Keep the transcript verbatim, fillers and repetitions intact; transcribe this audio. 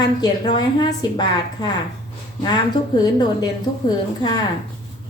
เจ็ดร้อยห้าสิบ บาทค่ะ งามทุกผืนโดดเด่นทุกผืนค่ะ